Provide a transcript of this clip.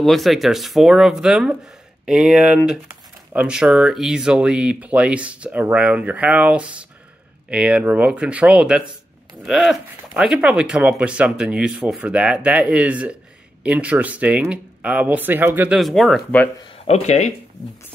It looks like there's 4 of them, and I'm sure easily placed around your house and remote control. I could probably come up with something useful for that. That is interesting. We'll see how good those work, but okay.